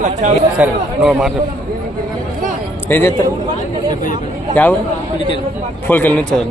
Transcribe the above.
సరే, నువ్వు మాట చెప్పు. ఏం చేస్తారు? యావరు? పోల్కెళ్ళ నుంచి.